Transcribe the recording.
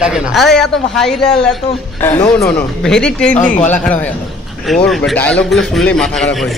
আরে এত ভাইরাল, এত No no no, very trending. গলা খারাপ হয়ে গেল। ওর ডায়লগগুলো শুনলেই মাথা খারাপ হয়ে যায়।